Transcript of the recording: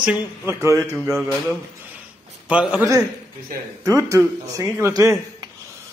Sing regoe diunggah-unggahno. Apa deh? Duduk sing iki lho deh.